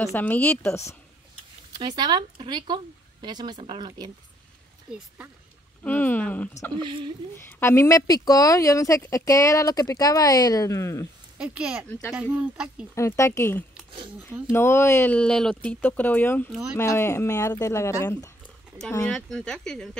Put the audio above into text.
Los amiguitos. Estaba rico, pero ya se me estamparon los dientes. Está. Sí. A mí me picó, yo no sé qué era lo que picaba el... Es que es un taqui. El taqui. No, el elotito, creo yo. No, el taqui. Me arde la garganta. También el taqui.